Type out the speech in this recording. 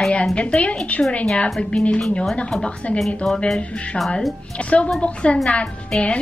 Ayan, ganito yung itsura niya pag binili nyo. Nakabox na ganito, very social. So, bubuksan natin.